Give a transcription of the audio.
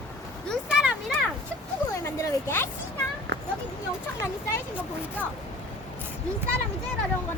눈사람이랑 축구공을 만들어 볼게요. 시작! 여기 눈이 엄청 많이 쌓이신 거 보이죠? 눈사람이 제일 어려운.